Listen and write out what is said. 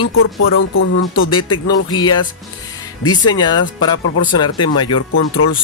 Incorpora un conjunto de tecnologías diseñadas para proporcionarte mayor control.